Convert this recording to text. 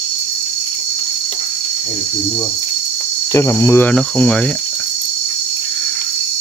Hay là trời mưa? Chắc là mưa nó không ấy.